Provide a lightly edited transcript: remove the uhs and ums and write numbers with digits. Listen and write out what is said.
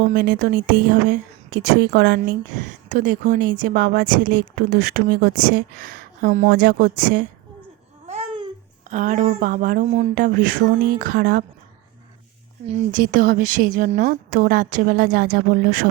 মেনে তো নিতেই হবে, কিছুই করার নেই। তো দেখুন এই যে বাবা ছেলে একটু দুষ্টুমি করছে, মজা করছে। আর ওর বাবারও মনটা ভীষণই খারাপ, যেতে হবে সেই জন্য। তো রাত্রেবেলা যা যা বললো সব।